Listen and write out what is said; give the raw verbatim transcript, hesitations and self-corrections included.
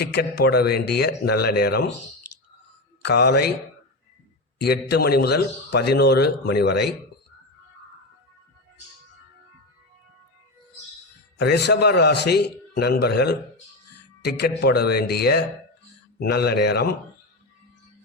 Ticket போட வேண்டிய நல்ல நேரம் காலை எட்டு மணி முதல் பதினோரு மணி வரை. ரிஷப ராசி நண்பர்கள் டிக்கெட் போட வேண்டிய நல்ல நேரம்.